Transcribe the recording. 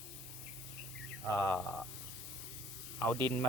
เอาดินมา